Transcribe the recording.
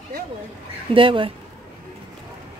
That way. That way.